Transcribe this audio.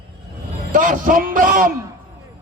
তার সম্ভ্রম।